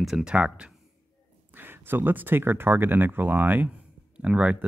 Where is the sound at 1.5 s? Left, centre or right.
Right.